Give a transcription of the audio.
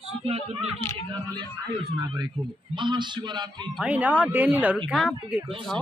शुक्ला गण्डकी 11ले आयोजना गरेको महाशिवरात्रि होइन, डेनिलहरू कहाँ पुगेको छ?